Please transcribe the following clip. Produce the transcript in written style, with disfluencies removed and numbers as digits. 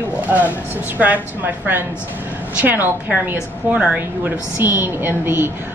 Subscribe to my friend's channel, Caramia's Corner, you would have seen in the